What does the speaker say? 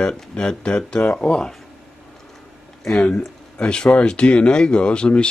That off. And as far as DNA goes, let me